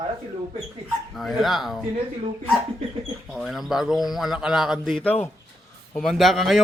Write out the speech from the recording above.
Si Lupe. Ayan na, oh. Sino yun si Lupe? Oh, yan ang bagong anak-anakan dito. Humanda ka ngayon.